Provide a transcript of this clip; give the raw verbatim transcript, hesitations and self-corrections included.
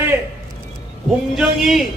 공정위.